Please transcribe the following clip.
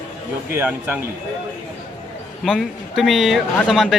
योग्य आहे आणि चांगली आहे. मग तुम्ही असं मानताय.